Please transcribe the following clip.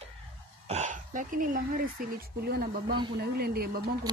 Lakini mahari silichukuliwa na babangu na yule ndiye babangu.